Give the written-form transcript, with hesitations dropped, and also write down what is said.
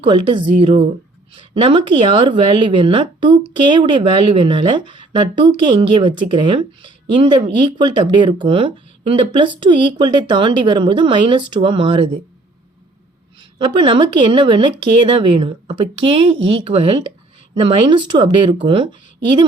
Equal to 0. நமக்கு யார் value வேணும்னா 2k உடைய வேல்யூ வேணால நான் 2k இங்கேயே வச்சுக்கிறேன். இந்த ஈக்குவல்ட்டு அப்படியே இருக்கும். இந்த ப்ளஸ் டூ ஈக்குவல்ட்டை தாண்டி வரும்போது மைனஸ் டூவாக மாறுது. அப்போ நமக்கு என்ன வேணும்னா கே தான் வேணும். அப்போ கே ஈக்குவல் இந்த மைனஸ் டூ அப்படியே இருக்கும். இது.